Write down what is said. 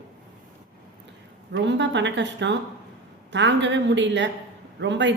ரொம்ப பண கஷ்டம், தாங்கவே முடியல. ரொம்ப.